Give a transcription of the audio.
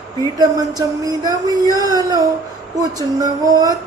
పీట మంచం మీద ఉయ్యాలో కూర్చున్నవో.